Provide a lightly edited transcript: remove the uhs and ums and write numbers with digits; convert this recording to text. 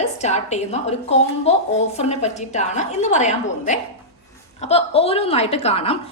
Start ചെയ്യുന്ന ഒരു combo ഓഫറിനെ പറ്റിയിട്ടാണ് ഇന്ന് പറയാൻ പോകുന്നത്. അപ്പോൾ ഓരോന്നായിട്ട് കാണാം.